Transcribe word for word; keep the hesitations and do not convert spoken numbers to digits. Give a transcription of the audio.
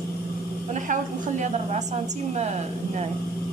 أنا حاولت نخلي هاد أربعة سنتيم هنايا.